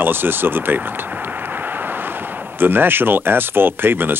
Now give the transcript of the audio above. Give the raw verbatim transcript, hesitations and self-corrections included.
Analysis of the pavement. The National Asphalt Pavement